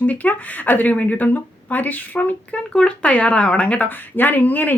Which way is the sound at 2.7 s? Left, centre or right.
Centre.